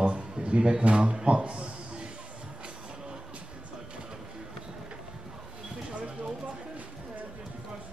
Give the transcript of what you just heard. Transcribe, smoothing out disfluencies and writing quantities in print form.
Rebecca Hotz.